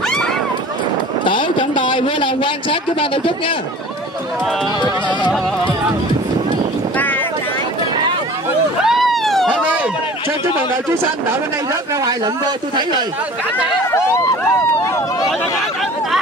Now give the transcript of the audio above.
Tổ trọng tài vui lòng quan sát với ban tổ chức nha. Ok, xin chúc mừng đội chuối xanh, đội bên đây rớt ra ngoài lụm vô tôi thấy rồi.